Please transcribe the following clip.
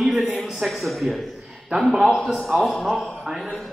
Wir nehmen Sexappeal. Dann braucht es auch noch einen.